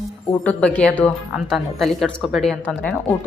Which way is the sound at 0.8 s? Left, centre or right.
Centre.